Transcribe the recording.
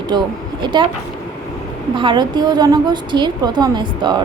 এটা ভারতীয় জনগোষ্ঠীর প্রথম স্তর।